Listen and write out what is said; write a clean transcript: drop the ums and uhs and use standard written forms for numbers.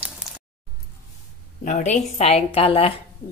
ನೋಡಿ, ಸಾಯಂಕಾಲ.